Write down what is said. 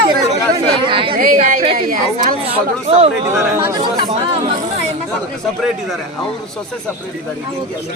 ಅವರು ಮಗಳು ಸಪ್ರೇಟ್ ಇದ್ದಾರೆ, ಸಪ್ರೇಟ್ ಇದ್ದಾರೆ. ಅವರು ಸೊಸೆ ಸಪ್ರೇಟ್ ಇದ್ದಾರೆ. ಈಗ ಹೆಂಗೆ?